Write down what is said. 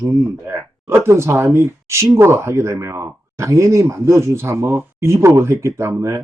주는데 어떤 사람이 신고를 하게 되면 당연히 만들어준 사람은 위법을 했기 때문에.